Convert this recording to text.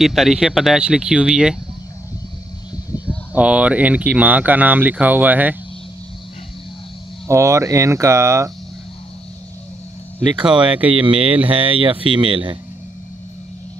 तारीख़ पैदाइश लिखी हुई है और इनकी माँ का नाम लिखा हुआ है और इनका लिखा हुआ है कि ये मेल है या फीमेल है।